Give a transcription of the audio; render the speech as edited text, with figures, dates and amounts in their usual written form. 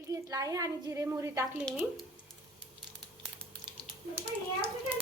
घेतला आहे आणि जिरे मोहरी टाकली मी.